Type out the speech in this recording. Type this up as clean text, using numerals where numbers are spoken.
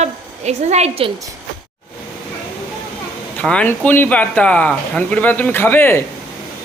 Exercise চলছে। থানকুনি পাতা, থানকুনি পাতা তুমি খাবে?